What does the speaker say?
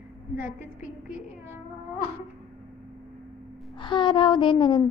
जातेच पिंकी. हा, राहू दे ननंद.